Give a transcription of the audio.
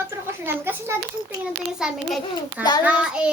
Pero kasi namin, kasi lagi siyang tingin ng tingin sa amin kahit kakain.